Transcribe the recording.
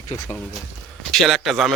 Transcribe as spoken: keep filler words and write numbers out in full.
বিশাল একটা জামের।